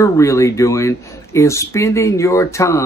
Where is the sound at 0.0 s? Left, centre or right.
Centre.